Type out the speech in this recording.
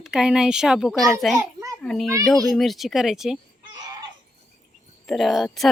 काही नाही, शाबू करायचा आहे आणि ढोबळी मिरची करायची. तर चला.